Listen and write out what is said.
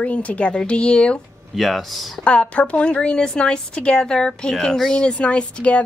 Green together. Do you? Yes. Purple and green is nice together. Pink and green is nice together.